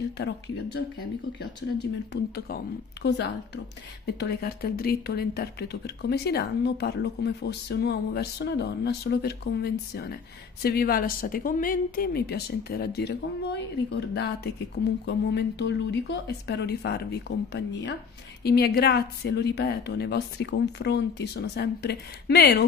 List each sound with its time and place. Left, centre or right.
0.2 s speech: left
2.3 s speech: left